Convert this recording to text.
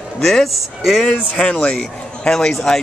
This is Henley. Henley's